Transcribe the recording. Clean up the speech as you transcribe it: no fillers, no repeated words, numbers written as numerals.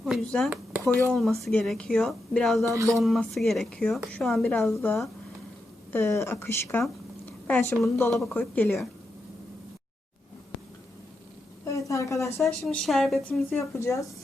O yüzden koyu olması gerekiyor. Biraz daha donması gerekiyor. Şu an biraz daha akışkan. Ben şimdi bunu dolaba koyup geliyorum. Evet arkadaşlar, şimdi şerbetimizi yapacağız.